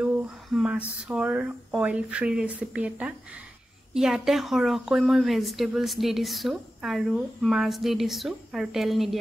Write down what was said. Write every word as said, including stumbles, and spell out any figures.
মাছৰ oil free recipe এটা। ইয়াতে সৰহকৈ মই ভেজিটেবলছ দি দিছোঁ আৰু মাছ দি দিছোঁ আৰু তেল নিদিয়া।